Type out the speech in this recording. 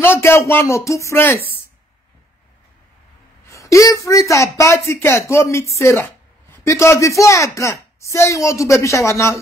No get one or two friends. If Rita buy ticket, go meet Sarah. Because before I can say he want to baby shower now,